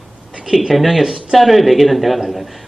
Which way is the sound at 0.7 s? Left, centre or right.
Centre.